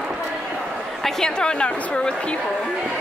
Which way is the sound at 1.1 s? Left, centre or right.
Centre.